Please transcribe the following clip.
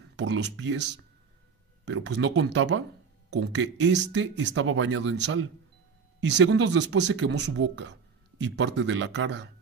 por los pies, pero pues no contaba con que éste estaba bañado en sal, y segundos después se quemó su boca y parte de la cara.